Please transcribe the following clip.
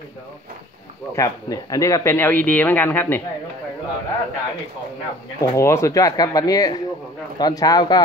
ครับนี่อันนี้ก็เป็น LED เหมือนกันครับนี่ โอ้โห สุดยอดครับวันนี้ ตอนเช้าก็